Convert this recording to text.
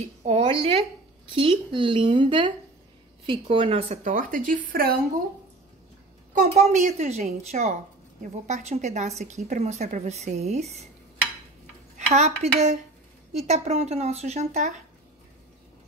Olha que linda ficou a nossa torta de frango com palmito, gente, ó. Eu vou partir um pedaço aqui pra mostrar pra vocês. Rápida e tá pronto o nosso jantar.